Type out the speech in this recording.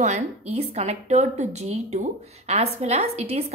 Is connected to G2 as well as it is